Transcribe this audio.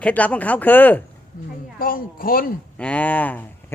เคล็ดลับของเขาคือ ต้องคน อ่า